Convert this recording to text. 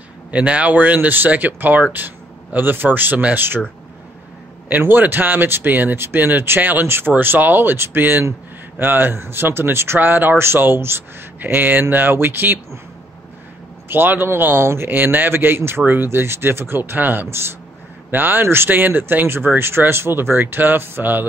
And now we're in the second part of the first semester. And what a time it's been. It's been a challenge for us all. It's been something that's tried our souls. And we keep plodding along and navigating through these difficult times. Now, I understand that things are very stressful. They're very tough.